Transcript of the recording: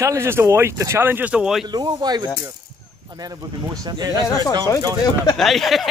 Challenge is the Y. The challenge is the Y. The lower Y would do it. And then it would be more simple. Yeah, that's what I'm trying to do.